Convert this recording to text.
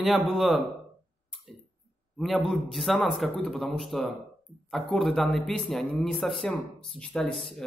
Меня был диссонанс какой-то, потому что аккорды данной песни, они не совсем сочетались.